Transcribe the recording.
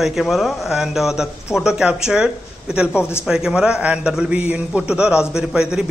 Picamera, and the photo captured with help of this Picamera, and that will be input to the Raspberry Pi 3